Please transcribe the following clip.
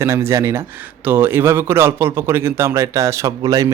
আমি জানি না। তো এভাবে করে অল্প অল্প করে কিন্তু আমরা এটা সবগুলাই।